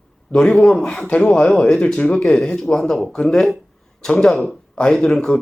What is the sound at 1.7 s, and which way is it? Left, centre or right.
Speech, centre.